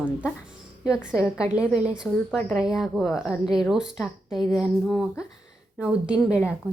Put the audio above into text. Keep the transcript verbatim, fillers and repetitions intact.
ಅಂತ. ಇವಾಗ ಸ ಕಡಲೆಬೇಳೆ ಸ್ವಲ್ಪ ಡ್ರೈ ಆಗುವ, ಅಂದರೆ ರೋಸ್ಟ್ ಆಗ್ತಾಯಿದೆ ಅನ್ನುವಾಗ ನಾವು ಉದ್ದಿನಬೇಳೆ ಹಾಕ್ಕೊಂಡು.